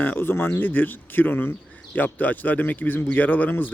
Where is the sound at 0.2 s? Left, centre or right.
Left.